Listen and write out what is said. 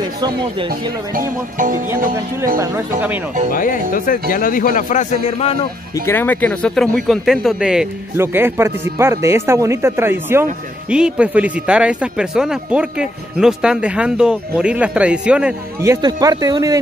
Somos del cielo venimos pidiendo canchules para nuestro camino. Vaya, entonces ya lo dijo la frase mi hermano, y créanme que nosotros muy contentos de lo que es participar de esta bonita tradición y pues felicitar a estas personas porque no están dejando morir las tradiciones, y esto es parte de una identidad.